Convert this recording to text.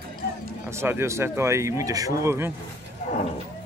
Graças a Deus, sertão aí, muita chuva, viu?